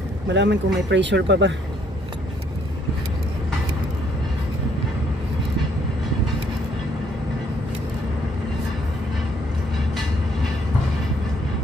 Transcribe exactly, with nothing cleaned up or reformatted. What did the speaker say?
Malaman kung may pressure pa ba.